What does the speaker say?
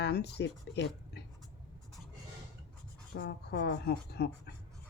31 กค66